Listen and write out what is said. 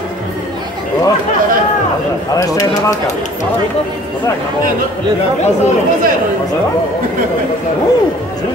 O, ale jeszcze jedna walka. No tak, no bo... 2-0. 2-0?